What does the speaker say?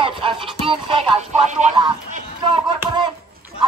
And 16 seconds. 4 wala. No good pa rin.